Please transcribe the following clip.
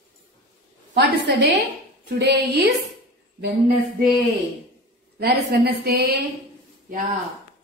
What is the day? Today is Wednesday. Where is Wednesday? Yeah.